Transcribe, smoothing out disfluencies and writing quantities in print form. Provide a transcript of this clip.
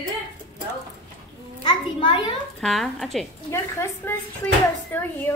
Auntie Maya? Hả? Auntie? Your Christmas tree are still here.